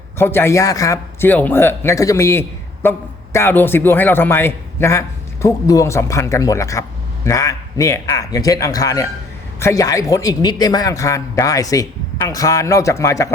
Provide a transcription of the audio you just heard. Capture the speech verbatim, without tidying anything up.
เข้าใจยากครับ เชื่อผมเถอะงั้นเขาจะมีต้องเก้าดวงสิบดวงให้เราทำไมนะฮะทุกดวงสัมพันธ์กันหมดละครับนะเนี่ยอ่ะอย่างเช่นอังคารเนี่ยขยายผลอีกนิดได้ไหมอังคารได้สิอังคารนอกจากมาจาก